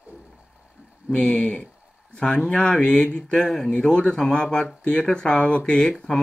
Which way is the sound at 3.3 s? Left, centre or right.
Centre.